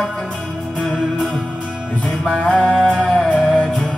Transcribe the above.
Can do is imagine.